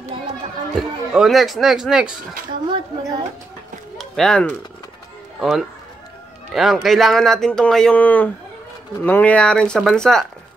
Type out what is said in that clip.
Oh, next, next, next. Gamot, gamot. Ayan. Oh, ayan, kailangan natin to ngayong nangyayari sa bansa.